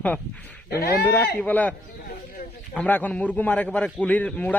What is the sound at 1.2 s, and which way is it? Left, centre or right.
Speech, centre.